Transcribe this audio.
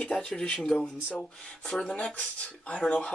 Keep that tradition going. So for the next, I don't know.